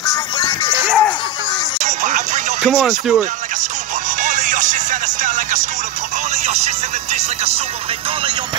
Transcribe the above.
Come on, Stuart.